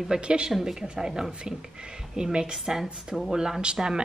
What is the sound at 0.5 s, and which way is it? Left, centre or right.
Speech, centre.